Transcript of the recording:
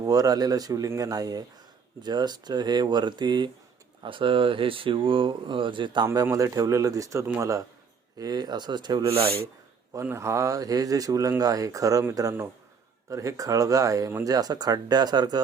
वर आलेलं शिवलिंग नाही आहे. जस्ट हे वरती असं हे शिव जे तांब्यामध्ये ठेवलेलं दिसतं तुम्हाला, हे असंच ठेवलेलं आहे. पण हे जे शिवलिंग आहे खरं मित्रांनो, तर हे खळगा आहे, म्हणजे असं खड्ड्यासारखं.